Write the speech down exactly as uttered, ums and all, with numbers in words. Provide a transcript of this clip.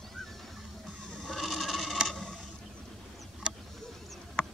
(no speech)